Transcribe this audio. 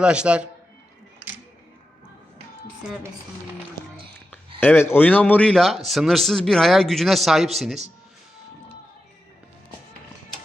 Arkadaşlar. Serbest. Evet, oyun hamuruyla sınırsız bir hayal gücüne sahipsiniz.